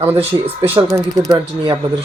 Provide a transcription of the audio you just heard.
আমাদের সেই স্পেশাল কাঙ্ক্ষিত ব্র্যান্ডটি নিয়ে আপনাদের।